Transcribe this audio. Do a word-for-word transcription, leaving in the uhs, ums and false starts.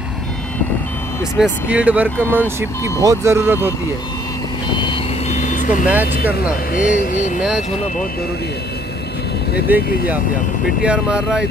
इसमें skilled workmanship की बहुत ज़रूरत होती है। इसको मैच करना, ये ये मैच होना बहुत ज़रूरी है। ये देख लीजिए आप, यहाँ पे P T R मार रहा है।